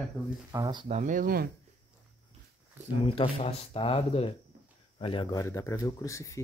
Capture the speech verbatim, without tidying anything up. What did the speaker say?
É, pelo espaço dá mesmo, mano. Muito afastado, galera. Olha, agora dá pra ver o crucifixo.